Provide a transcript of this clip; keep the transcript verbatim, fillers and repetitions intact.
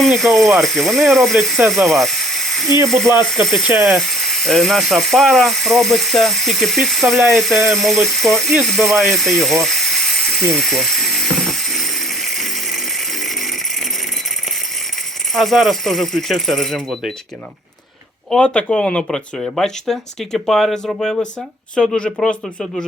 Кавоварки, вони роблять все за вас. І, будь ласка, тече наша пара, робиться, тільки підставляєте молочко і збиваєте його в пінку. А зараз то вже включився режим водички нам. Отако воно працює. Бачите, скільки пари зробилося? Все дуже просто, все дуже.